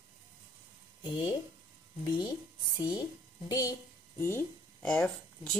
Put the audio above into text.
A, B, C, D, E, F, G.